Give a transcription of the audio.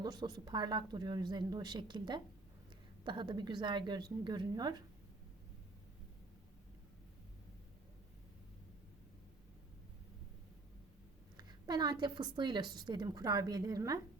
Sosu parlak duruyor üzerinde o şekilde. Daha da bir güzel görünüyor. Ben Antep fıstığıyla süsledim kurabiyelerimi.